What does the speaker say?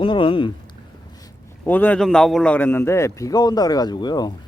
오늘은 오전에 좀 나와보려고 그랬는데 비가 온다 그래 가지고요.